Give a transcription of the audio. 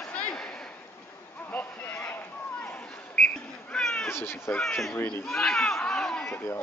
Decision if they can really get the